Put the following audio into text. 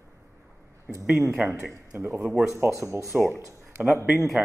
It's bean counting of the worst possible sort. And that bean